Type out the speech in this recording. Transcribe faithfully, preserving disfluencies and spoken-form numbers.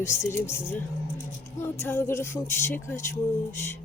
Göstereyim size. Aa, telgrafım çiçek açmış.